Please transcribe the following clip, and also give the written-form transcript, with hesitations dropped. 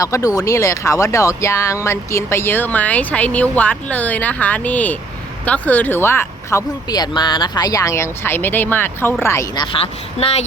เราก็ดูนี่เลยค่ะว่าดอกยางมันกินไปเยอะไหมใช้นิ้ววัดเลยนะคะ นี่ก็คือถือว่าเขาเพิ่งเปลี่ยนมานะคะยางยังใช้ไม่ได้มากเท่าไหร่นะคะหน้า